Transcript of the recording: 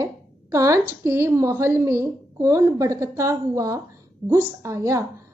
कांच के महल में कौन भड़कता हुआ घुस आया।